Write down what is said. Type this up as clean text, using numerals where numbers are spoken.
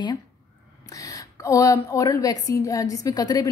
हैं। Oral vaccine जिसमें कतरे।